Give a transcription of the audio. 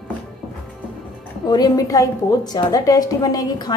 और ये मिठाई बहुत ज़्यादा टेस्टी बनेगी। खाने।